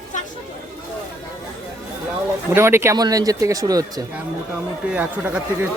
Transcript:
মোটামুটি কেমন রেঞ্জের থেকে শুরু হচ্ছে? মোটামুটি 100 টাকার থেকে।